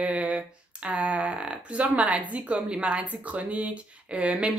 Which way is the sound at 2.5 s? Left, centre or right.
Right.